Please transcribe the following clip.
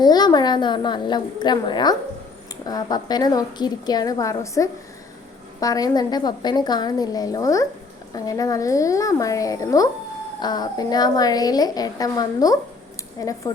നല്ല മഴ എന്ന് പറഞ്ഞാൽ നല്ല ഉഗ്ര മഴ. പപ്പേനെ നോക്കിയിരിക്കുകയാണ് പാറൂസ്. പറയുന്നുണ്ട് പപ്പേനെ കാണുന്നില്ലല്ലോ. അങ്ങനെ നല്ല മഴയായിരുന്നു. പിന്നെ ആ മഴയിൽ ഏട്ടൻ വന്നു. അങ്ങനെ.